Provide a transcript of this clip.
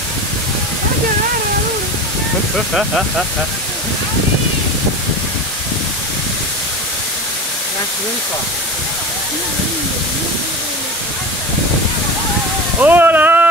Hola.